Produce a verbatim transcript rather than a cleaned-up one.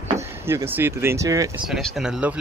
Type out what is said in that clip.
You can see that the interior is finished in a lovely